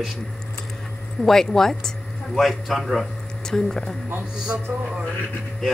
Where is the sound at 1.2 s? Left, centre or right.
Centre.